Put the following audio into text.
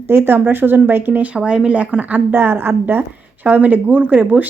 এই তো আমরা সুজন বাইক নিয়ে সবাই মিলে এখন আড্ডা আর আড্ডা, সবাই মিলে গোল করে বসে।